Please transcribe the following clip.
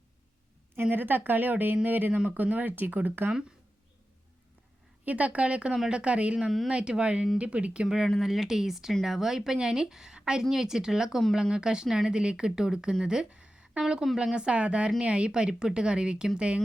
എന്നിട്ട് തക്കാളി ഉടയുന്ന വരെ നമുക്കൊന്ന് വഴറ്റി കൊടുക്കാം. ഈ തക്കാളിയൊക്കെ നമ്മളുടെ കറിയിൽ നന്നായിട്ട് വഴണ്ടി പിടിക്കുമ്പോഴാണ് നല്ല ടേസ്റ്റ് ഉണ്ടാവുക. ഇപ്പം ഞാൻ അരിഞ്ഞു വെച്ചിട്ടുള്ള കുമ്പളങ്ങ കഷ്ണമാണ് ഇതിലേക്ക് ഇട്ട് കൊടുക്കുന്നത്. നമ്മൾ കുമ്പളങ്ങ സാധാരണയായി പരിപ്പിട്ട് കറി വയ്ക്കും, തേങ്ങ.